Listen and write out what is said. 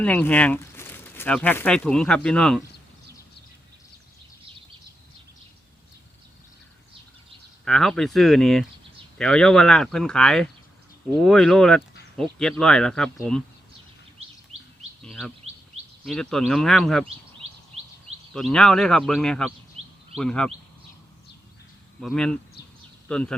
แห้งๆแล้วแพ็คใส่ถุงครับพี่น้อง ถ้าเขาไปซื้อนี่ แถวเยาวราชเพิ่นขาย โอ้ยโลละ600-700แล้วครับผม นี่ครับ มีแต่ต้นงามๆครับ ต้นยาวเลยครับเบิ้งเนี่ยครับ คุณครับ บ่แม่น ต้น